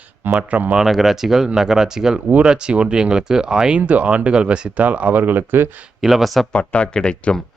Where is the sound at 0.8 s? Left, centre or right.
Centre.